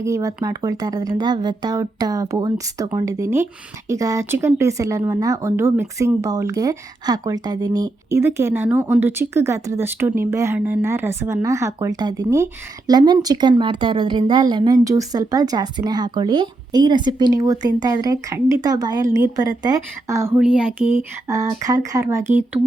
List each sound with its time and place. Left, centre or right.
0.0 s a woman's voice: centre